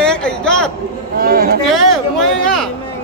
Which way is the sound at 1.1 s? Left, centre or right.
Right.